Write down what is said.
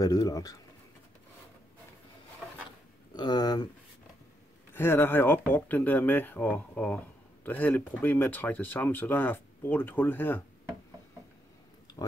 Været ødelagt. Her der har jeg opbrugt den der med, og der havde jeg lidt problem med at trække det sammen, så der har jeg brugt et hul her. Og